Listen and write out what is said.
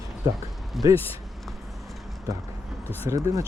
Так, десь. Так, то середина.